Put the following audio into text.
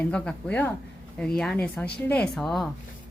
것 같고요. 여기 안에서 실내에서.